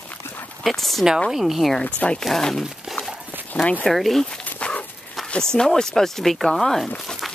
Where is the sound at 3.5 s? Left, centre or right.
Left.